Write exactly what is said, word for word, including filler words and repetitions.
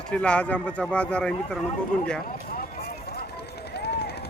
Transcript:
असलेला हा जांबाचा बाजार आहे मित्रांनो, बघून घ्या.